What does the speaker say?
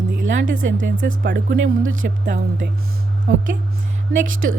ఇలాంటి సెంటెన్సెస్ పడుకునే ముందు చెప్తా ఉంటే. Okay, next.